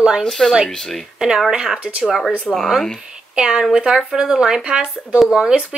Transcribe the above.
Lines were like an hour and a half to 2 hours long. And with our front of the line pass, the longest we